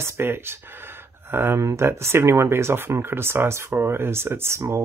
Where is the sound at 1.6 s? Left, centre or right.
Right.